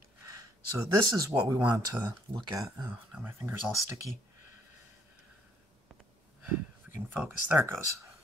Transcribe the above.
So this is what we want to look at. Oh, now my finger's all sticky. If we can focus, there it goes.